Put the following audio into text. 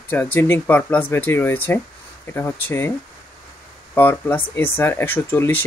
এটা জিন্ডিং power plus battery রয়েছে, এটা হচ্ছে power plus SR 140।